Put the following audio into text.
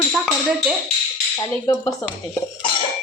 साखर देते आणि गप बसवते.